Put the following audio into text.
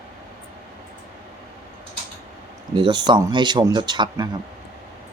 เดี๋ยวจะส่องให้ชมชัดๆนะครับ